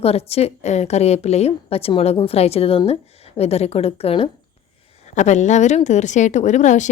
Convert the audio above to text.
കുറച്ച് കറിവേപ്പിലയും പച്ചമുളകും ഫ്രൈ ചെയ്തതൊന്ന് വിതറി കൊടുക്കുകയാണ്. അപ്പോൾ എല്ലാവരും തീർച്ചയായിട്ടും ഒരു പ്രാവശ്യം.